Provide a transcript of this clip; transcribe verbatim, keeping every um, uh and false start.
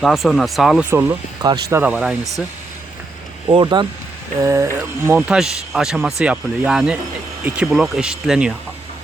Daha sonra sağlı sollu, karşıda da var aynısı. Oradan e, montaj aşaması yapılıyor. Yani iki blok eşitleniyor.